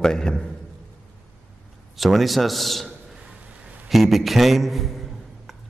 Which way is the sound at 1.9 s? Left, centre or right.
Centre.